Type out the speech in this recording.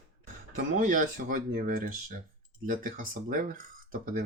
Тому я сьогодні вирішив для тих особливих, хто подивиться.